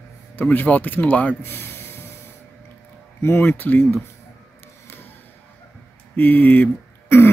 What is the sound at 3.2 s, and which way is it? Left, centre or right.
Speech, left.